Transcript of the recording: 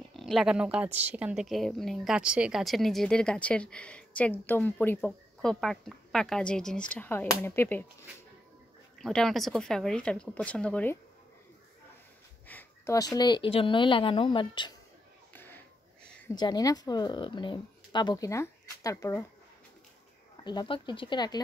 লাগানো গাছ, সেখান থেকে মানে গাছের নিজেদের গাছের যে একদম পরিপক্ক পাকা যে জিনিসটা হয় মানে পেঁপে, ওটা আমার কাছে খুব ফেভারিট, আমি খুব পছন্দ করি। তো আসলে এই জন্যই লাগানো, বাট জানি না মানে পাবো কি না, তারপরও আল্লাহ পাক রিজিকে রাখলে।